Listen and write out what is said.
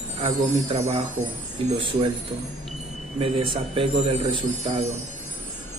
Hago mi trabajo y lo suelto. Me desapego del resultado.